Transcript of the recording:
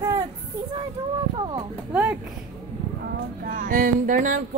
These are adorable. Look. Oh God. And they're not.